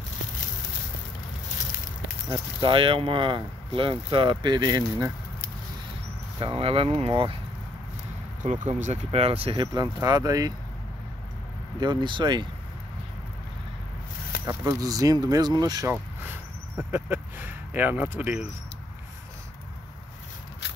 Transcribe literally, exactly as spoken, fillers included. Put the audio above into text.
A pitaia é uma planta perene, né? Então ela não morre. Colocamos aqui para ela ser replantada e deu nisso aí. Tá produzindo mesmo no chão. É a natureza.